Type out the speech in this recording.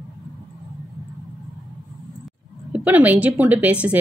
இப்போ நம்ம இஞ்சி பூண்டு பேஸ்ட்டு.